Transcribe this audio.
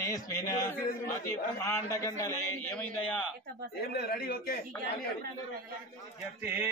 బ్రహ్మాండ గండలే ఏమైందయ్యా? ఏం లేదు, రెడీ, ఓకే.